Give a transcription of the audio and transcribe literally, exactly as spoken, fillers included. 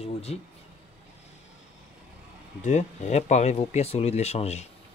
Je vous dis de réparer vos pièces au lieu de les changer.